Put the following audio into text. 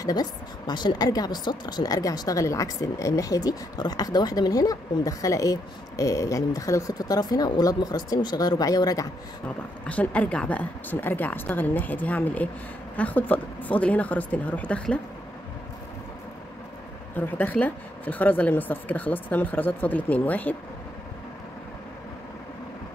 بس. وعشان ارجع بالسطر، عشان ارجع اشتغل العكس الناحية دي، هروح اخده واحدة من هنا ومدخله إيه، يعني مدخله الخيط في الطرف هنا ولضمه خرزتين وشغالة رباعية وراجعه مع بعض. عشان ارجع بقى، عشان ارجع اشتغل الناحية دي هعمل إيه؟ هاخد فاضل هنا خرزتين، هروح داخله في الخرزه اللي من الصف كده. خلصت 8 خرزات، فاضل 2، 1.